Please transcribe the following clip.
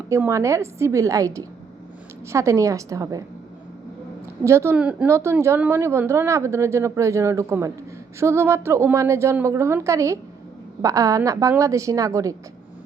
ওমানের civil ID সাথে নিয়ে আসতে হবে। নতুন জন্ম নিবন্ধন আবেদনের জন্য প্রয়োজনীয় ডকুমেন্ট: শুধুমাত্র ওমানে জন্মগ্রহণকারী বাংলাদেশি নাগরিক।